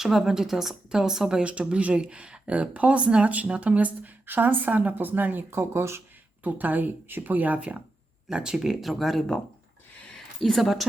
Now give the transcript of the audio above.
Trzeba będzie tę osobę jeszcze bliżej poznać, natomiast szansa na poznanie kogoś tutaj się pojawia dla Ciebie, droga rybo. I zobaczymy.